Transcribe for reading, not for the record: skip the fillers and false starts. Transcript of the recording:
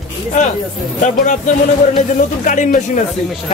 হ্যাঁ, তারপর আপনার মনে করেন এই যে নতুন কাটিং মেশিন আছে।